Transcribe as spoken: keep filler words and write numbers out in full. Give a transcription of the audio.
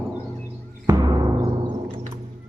(no speech)